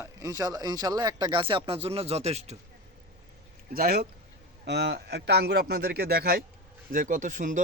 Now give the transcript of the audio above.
ইনশাল্লাহ একটা গাছে আপনার জন্য যথেষ্ট। যাই হোক, একটা আঙ্গুর আপনাদেরকে দেখাই যে কত সুন্দর।